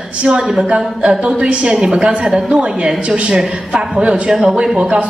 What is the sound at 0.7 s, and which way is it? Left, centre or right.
A woman's voice, right.